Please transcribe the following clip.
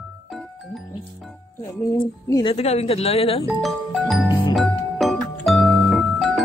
Ngina, tagawin kadlaw yan, ah.